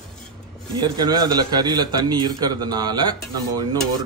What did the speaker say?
ஏற்கனவே அதில் கறியில் தண்ணி இருக்கிறதுனால நம்ம இன்னும் ஒரு